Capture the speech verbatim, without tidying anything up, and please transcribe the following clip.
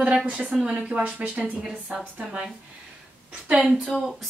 Com a estação do ano, que eu acho bastante engraçado também. Portanto,